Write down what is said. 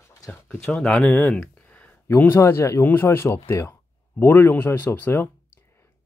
자, 그쵸? 나는 용서할 수 없대요. 뭐를 용서할 수 없어요?